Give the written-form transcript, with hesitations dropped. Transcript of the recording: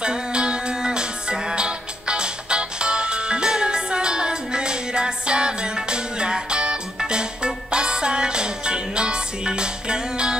Infância. Da nossa maneira se aventura. O tempo passa, a gente não se cansa.